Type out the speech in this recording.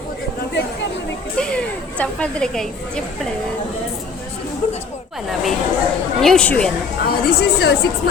ಚಪ್ಪಲ್ದ್ರೆ guys, ಚಪ್ಪಲು ನವಿ new shoe ಎಲ್ಲ. This is 6.